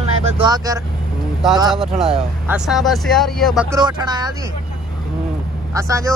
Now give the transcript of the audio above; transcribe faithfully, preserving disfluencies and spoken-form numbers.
बस दुआ कर। तव्हां छा वठण आया आहियो? असां बस यार इहो ॿकरो वठण आयासीं। असांजो।